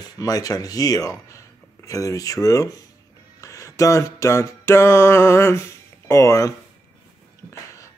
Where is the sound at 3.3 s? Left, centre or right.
Left.